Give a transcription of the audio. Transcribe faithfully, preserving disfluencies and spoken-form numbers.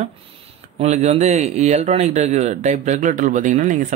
உங்களுக்கு வந்து electronic type regulator பார்த்தீங்கன்னா நீங்கள்.